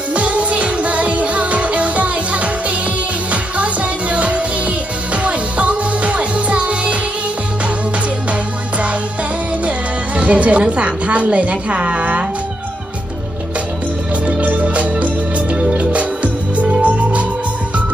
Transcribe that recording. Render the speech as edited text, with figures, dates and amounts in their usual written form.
เมืองเจียงใหม่เฮาแอ่วได้ทั้งปี ขอเชิญน้องพี่ม่วนอกม่วนใจ๋ แอ่วเจียงใหม่ม่วนใจ๋แต๊เน่อ เรียนเชิญทั้งสามท่านเลยนะคะ